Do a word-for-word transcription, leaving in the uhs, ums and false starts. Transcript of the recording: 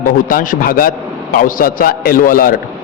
बहुतांश भागात पावसाचा येलो अलर्ट.